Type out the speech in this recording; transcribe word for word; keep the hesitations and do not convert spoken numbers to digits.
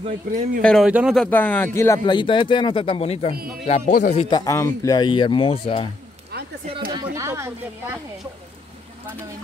Pero ahorita no está tan aquí, la playita esta ya no está tan bonita. La poza sí está amplia y hermosa. Antes sí era bien bonito porque estaba.